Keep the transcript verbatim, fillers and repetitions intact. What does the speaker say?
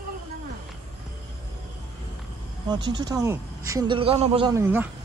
माथिंथो थाङो? सेन्देल गानाबा जानाय नङा।